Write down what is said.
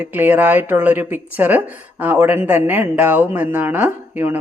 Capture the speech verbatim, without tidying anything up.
Clear ആയിട്ടുള്ളൊരു picture ഉടൻ തന്നെ ഉണ്ടാവും എന്നാണ് യൂണിവേഴ്സ്.